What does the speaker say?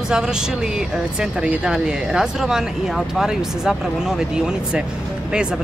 Završili, centar je dalje razdrovan i otvaraju se zapravo nove dionice bez završetka.